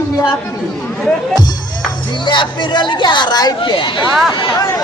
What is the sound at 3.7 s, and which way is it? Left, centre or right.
Speech, left.